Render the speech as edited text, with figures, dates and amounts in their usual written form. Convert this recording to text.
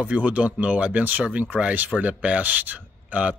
Of you who don't know, I've been serving Christ for the past